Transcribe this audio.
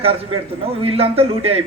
ఖర్చు పెడుతున్నావు, ఇల్లంతా లూటీ.